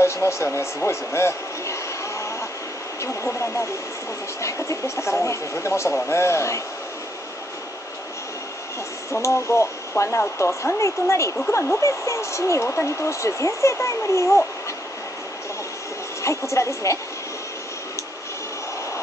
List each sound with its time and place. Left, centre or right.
0.0 s a man's voice: left
9.1 s speech: left
16.2 s speech: left